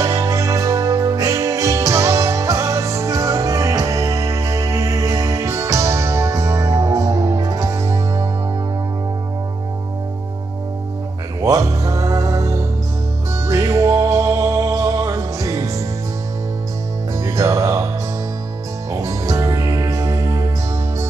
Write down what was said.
Into your custody. And what kind of reward, Jesus, have you got out on me?